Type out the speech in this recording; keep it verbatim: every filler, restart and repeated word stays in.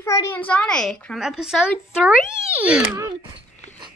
Freddy and Sonic from episode three.